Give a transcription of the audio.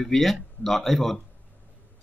វា dot អីបង?